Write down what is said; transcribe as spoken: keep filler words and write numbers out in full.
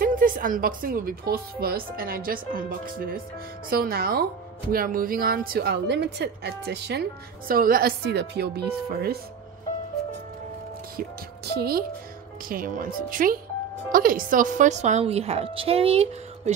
Think this unboxing will be post first, and I just unboxed this. So now we are moving on to our limited edition. So let us see the P O Bs first. Cute, cute, cute. Okay, one, two, three. Okay, so first one we have Cherry, which